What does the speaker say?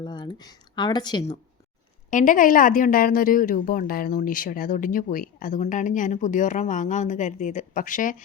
ഉള്ളതാണ്. അവിടെ ചെന്നു. എന്റെ കയ്യിൽ ആദ്യം ഉണ്ടായിരുന്നൊരു രൂപം ഉണ്ടായിരുന്നു ഉണ്ണീശോയുടെ, അത് ഒടിഞ്ഞു പോയി. അതുകൊണ്ടാണ് ഞാൻ പുതിയൊരെണ്ണം വാങ്ങാമെന്ന് കരുതിയത്. പക്ഷേ.